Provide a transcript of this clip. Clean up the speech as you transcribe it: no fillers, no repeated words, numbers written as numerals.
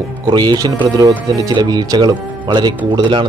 Croatian പ്രതിരോധത്തിന്റെ ചില വീഴ്ചകളും വളരെ കൂടുതലാണ്.